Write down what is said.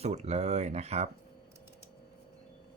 สุดเลยนะครับ